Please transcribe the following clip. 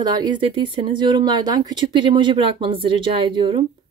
Kadar izlediyseniz yorumlardan küçük bir emoji bırakmanızı rica ediyorum.